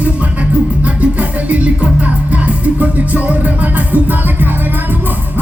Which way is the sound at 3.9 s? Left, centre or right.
Right.